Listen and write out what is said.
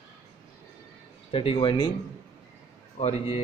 Static winding और ये।